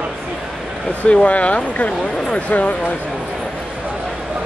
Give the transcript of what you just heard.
Let's see why I'm okay. What do I say?